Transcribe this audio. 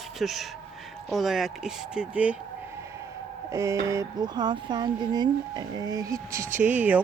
Tür olarak istedi. Bu hanımefendinin hiç çiçeği yok.